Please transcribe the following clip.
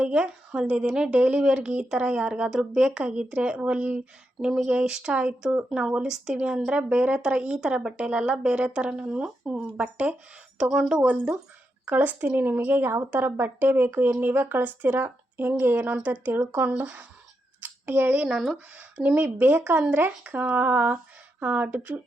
ಹೀಗೆ ಹೊಲ್ದಿದ್ದೀನಿ. ಡೈಲಿ ವೇರ್ಗೆ ಈ ಥರ ಯಾರಿಗಾದ್ರೂ ಬೇಕಾಗಿದ್ದರೆ ನಿಮಗೆ ಇಷ್ಟ ಆಯಿತು, ನಾವು ಹೊಲಿಸ್ತೀವಿ ಅಂದರೆ ಬೇರೆ ಥರ ಈ ಥರ ಬಟ್ಟೆಲೆಲ್ಲ ಬೇರೆ ಥರ ನಾನು ಬಟ್ಟೆ ತೊಗೊಂಡು ಹೊಲ್ದು ಕಳಿಸ್ತೀನಿ. ನಿಮಗೆ ಯಾವ ಥರ ಬಟ್ಟೆ ಬೇಕು, ಏನು ನೀವೇ ಕಳಿಸ್ತೀರಾ, ಹೇಗೆ ಏನು ಅಂತ ತಿಳ್ಕೊಂಡು ಹೇಳಿ. ನಾನು ನಿಮಗೆ ಬೇಕಂದರೆ.